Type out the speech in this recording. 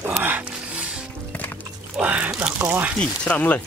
វ៉ាដល់ក ច្រើនម្លេះ។